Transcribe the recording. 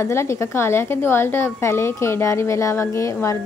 හදලා ටික කාලයක් යද්දි ඔයාලට පැලේ කේඩාරි වෙලා වගේ.